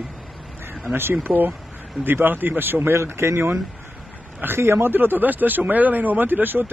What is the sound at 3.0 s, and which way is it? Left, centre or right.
Speech, right.